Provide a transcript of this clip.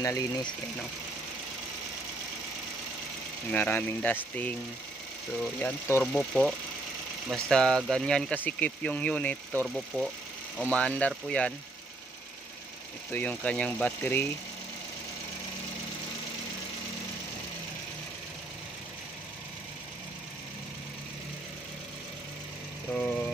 Nalinis, yan, no? Maraming dusting. So yan, turbo po. Basta ganyan kasikip yung unit, turbo po. Umaandar po yan. Ito yung kanyang battery. So